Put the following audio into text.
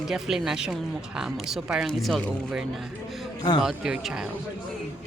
Jeff, flinash yung mukha mo. So parang it's all over na about your child.